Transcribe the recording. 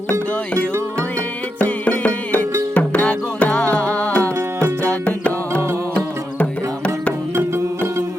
উদয় হয়েছে। না গো না, চাঁদ নয়, আমার বন্ধু।